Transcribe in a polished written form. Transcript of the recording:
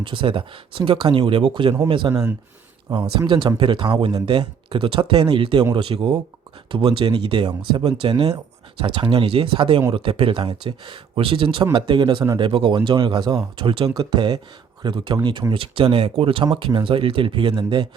추세다. 승격한 이후 레버쿠젠 홈에서는 3전 전패를 당하고 있는데 그래도 첫 해에는 1대 0으로 지고 두 번째는 2대 0, 세 번째는 작년이지 4대 0으로 대패를 당했지. 올 시즌 첫 맞대결에서는 레버가 원정을 가서 졸전 끝에 그래도 경기 종료 직전에 골을 쳐먹히면서 1대1 비겼는데.